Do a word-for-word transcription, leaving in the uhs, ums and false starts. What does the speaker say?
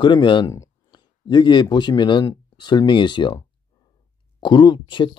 그러면 여기에 보시면은 설명이 있어요. Group chat.